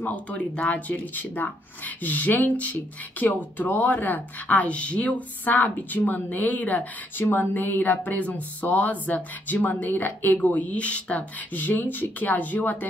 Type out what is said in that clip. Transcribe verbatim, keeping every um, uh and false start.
Autoridade ele te dá. Gente que outrora agiu, sabe, de maneira, de maneira presunçosa, de maneira egoísta, gente que agiu até